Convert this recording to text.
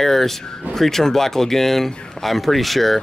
Creature from Black Lagoon, I'm pretty sure.